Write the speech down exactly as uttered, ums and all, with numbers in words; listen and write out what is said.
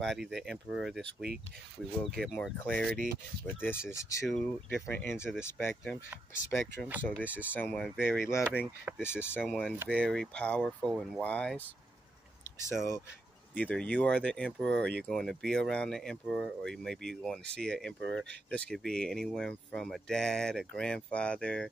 The Emperor this week. We will get more clarity, but this is two different ends of the spectrum. Spectrum. So this is someone very loving. This is someone very powerful and wise. So either you are the emperor, or you're going to be around the emperor, or you may be going to see an emperor. This could be anywhere from a dad, a grandfather,